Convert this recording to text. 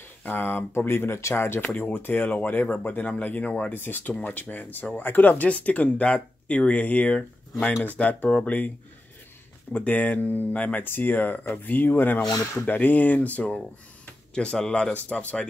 Probably even a charger for the hotel or whatever. But then I'm like, you know what, this is too much, man. So I could have just taken that area here, minus that probably. But then I might see a view and I might want to put that in. So just a lot of stuff. So I